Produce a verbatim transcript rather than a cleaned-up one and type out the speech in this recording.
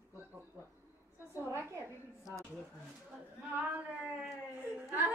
Sora ke.